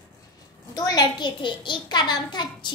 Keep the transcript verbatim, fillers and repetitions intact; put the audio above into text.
दो लड़के थे, एक का नाम था।